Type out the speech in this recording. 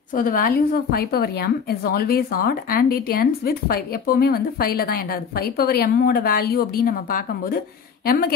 So the values of 5 power m is always odd and it ends with 5. எப்போவுமே வந்து 5ல தான் end ஆகுது. 5 power எம்மோட value அப்படின்னு நம்ம பார்க்கும்போது எம்முக்கு.